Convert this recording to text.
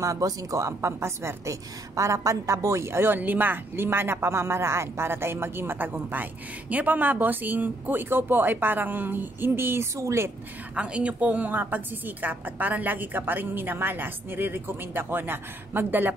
Mga bossing ko, ang pampaswerte para pantaboy. Ayun, lima na pamamaraan para tayo maging matagumpay. Ngayon pa mga bossing, kung ikaw po ay parang hindi sulit ang inyo pong pagsisikap at parang lagi ka pa rin minamalas, nire-recommend ako na magdala